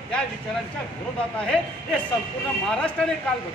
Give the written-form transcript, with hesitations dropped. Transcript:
या विचारांच्या विरोधात आहे. हे संपूर्ण महाराष्ट्राने काल.